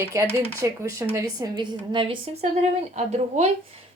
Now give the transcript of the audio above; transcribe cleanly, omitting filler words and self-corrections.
Один чек вийшов на 80 гривень, а другой.